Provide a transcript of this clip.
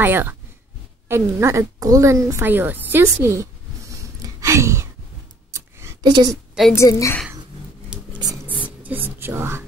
Fire and not a golden fire. Seriously. Hey, this just doesn't make sense. Just draw.